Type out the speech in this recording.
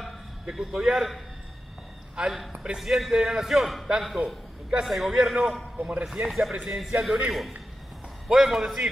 De custodiar al presidente de la Nación, tanto en Casa de Gobierno como en Residencia Presidencial de Olivos. Podemos decir.